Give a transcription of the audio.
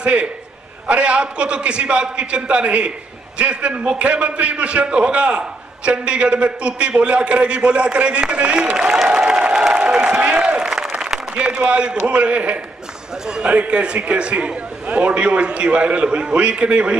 से। अरे आपको तो किसी बात की चिंता नहीं, जिस दिन मुख्यमंत्री दुष्यंत होगा चंडीगढ़ में तूती बोला करेगी, बोला करेगी कि नहीं? तो इसलिए ये जो आज घूम रहे हैं, अरे कैसी कैसी ऑडियो इनकी वायरल हुई, हुई कि नहीं हुई?